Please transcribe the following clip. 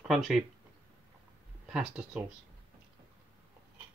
Crunchy pasta sauce.